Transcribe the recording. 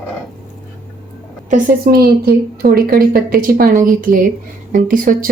तसेच मी इथे थोडी कढीपत्त्याची पानं घेतली आहेत आणि ती स्वच्छ.